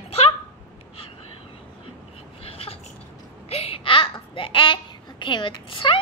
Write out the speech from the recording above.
Pop! Out of the egg came a tiny.